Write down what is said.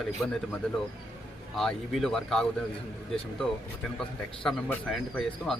ఇబ్బంది అయితే మధ్యలో ఆ ఈబీలో వర్క్ ఆగొద్దనే ఉద్దేశంతో ఒక 10% extra members identify చేసుకుని.